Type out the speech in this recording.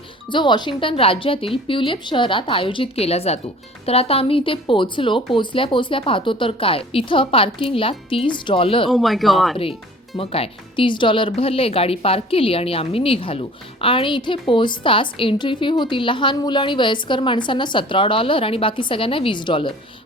जो वॉशिंग्टन राज्यातील प्युलिप शहरात आयोजित केला जातो. तर आता आम्ही इथे पोहोचलो. पोहोचल्या पोहोचल्या पाहतो तर काय, इथं पार्किंगला $30. Oh my God. बापरे. मग काय, $30 भरले, गाडी पार्क केली आणि आम्ही निघालो. आणि इथे पोहोचताच एंट्री फी होती लहान मुलं आणि वयस्कर माणसांना $17 आणि बाकी सगळ्यांना $20.